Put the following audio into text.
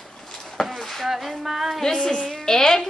This is egg.